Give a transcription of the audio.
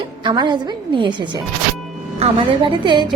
আমার হাজবেন্ড নিয়ে এসেছে। আমাদের বাড়িতে।